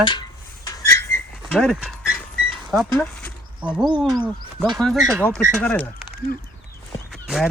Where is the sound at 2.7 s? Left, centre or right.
Centre.